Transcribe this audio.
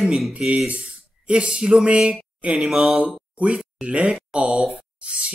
Helminthes, a coelomate animal which lack of